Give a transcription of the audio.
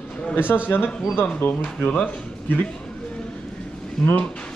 Esas yanık buradan doğmuş diyorlar. Gilik. Nur.